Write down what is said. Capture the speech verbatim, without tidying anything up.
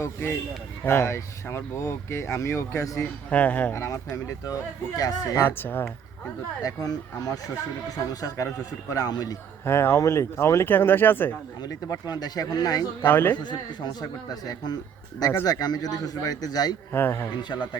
ওকে, হ্যাঁ। আমার বউ ওকে, আমিও ওকে আছি। হ্যাঁ হ্যাঁ। আর আমার ফ্যামিলি তো ওকে আছে। আচ্ছা, হ্যাঁ। কিন্তু এখন আমার শ্বশুর একটু সমস্যা আছে, কারণ শ্বশুর করে আওয়ামী লীগ। হ্যাঁ, আওয়ামী লীগ। আওয়ামী লীগ কি এখন দেশে আছে? আওয়ামী লীগ তো বর্তমানে দেশে এখন নাই। তাহলে? শ্বশুর একটু সমস্যা করতেছে। এখন দেখা যাক, আমি যদি শ্বশুর বাড়িতে যাই হ্যাঁ হ্যাঁ ইনশাল্লাহ।